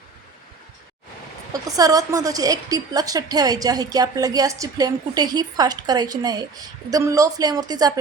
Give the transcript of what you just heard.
फक्त सर्वात महत्त्वाची एक टीप लक्षात ठेवायची आहे की आपल्या गॅसची फ्लेम कुठेही फास्ट करायची नाही, एकदम लो फ्लेमवरतीच आपल्याला.